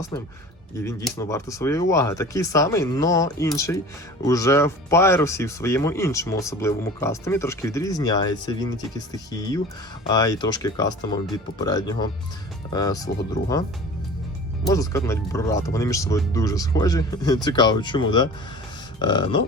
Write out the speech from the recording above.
І він дійсно вартий своєї уваги. Такий самий, но інший, уже в Пайрусі, в своєму іншому особливому кастомі. Трошки відрізняється він не тільки стихією, а й трошки кастомом від попереднього свого друга. Можна сказати, навіть брата. Вони між собою дуже схожі. Цікаво, чому, да? Ну,